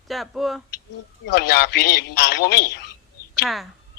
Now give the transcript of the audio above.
จ้าปู่ มีหอนหญ้าปีนี้หญ้าบ่มี ค่ะ